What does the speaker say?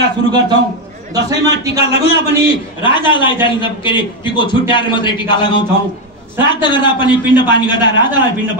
सुरु गर्छौँ। दसैँमा टिका लगाउँदा पनि राजालाई चाहिँ के अरे टिको छुट्याएर मात्रै टिका लगाउँछौँ। श्राद्ध गर्दा पनि पिण्ड पानी गर्दा राजालाई पिण्ड।